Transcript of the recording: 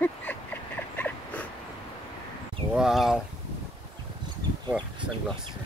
Wow. Oh, sunglasses.